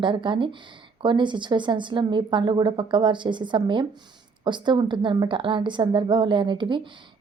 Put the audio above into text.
కానీ కొన్ని సిచ్యువేషన్స్లో మీ పనులు కూడా పక్కవారు చేసే సమయం వస్తూ ఉంటుందన్నమాట. అలాంటి సందర్భాలు అనేటివి.